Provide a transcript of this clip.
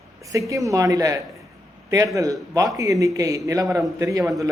சிக்கிம் மாநில தேர்தல் வாக்கு எண்ணிக்கை நிலவரம் தெரிய வந்துள்ளது.